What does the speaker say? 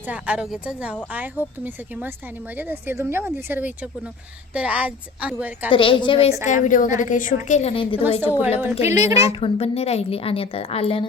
आरोग्याचा जावो. I hope तुम्ही सगळे मस्त आणि मजेत असतील, तुमच्यामधील सर्व इच्छा पूर्ण. तर आज तर यायच्या वेळेस काय व्हिडिओ वगैरे काही शूट केला नाही, धुवायच्या पुढला पण केलं नाही, मला आठवण पण नाही राहिली. आणि आता आल्यानंतर.